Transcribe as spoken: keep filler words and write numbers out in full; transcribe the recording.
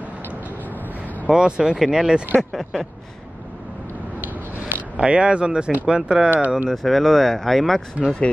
Oh, se ven geniales. Allá es donde se encuentra, donde se ve lo de IMAX. No sé.